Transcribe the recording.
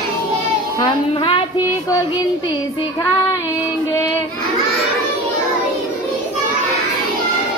हम हाथी को गिनती सिखाएंगे।